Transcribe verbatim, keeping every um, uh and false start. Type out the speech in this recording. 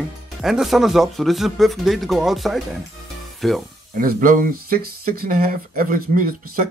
And the sun is up, so this is a perfect day to go outside and film. And it's blowing six, six and a half average meters per second.